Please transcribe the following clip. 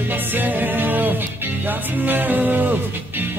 Myself doesn't move.